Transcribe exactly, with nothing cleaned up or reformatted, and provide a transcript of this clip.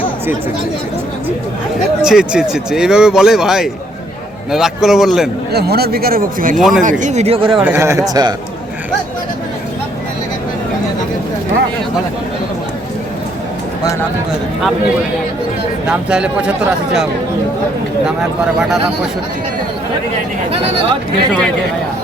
ছি ছি ছি ছি ছি ছি ছি ছি ছি, এইভাবে বলে ভাই? না রাগ করে বললেন? এটা মনের বিকারে বকছি ভাই। মনের বিকারে। কি ভিডিও করে বেড়াচ্ছে। আচ্ছা। বলেন। বলেন, আপনি বলেন। আপনি বলেন। দাম চাইলে পঁচাত্তর আশি চাবো, দাম একবারে বাটা দাম পঁয়ষট্টি।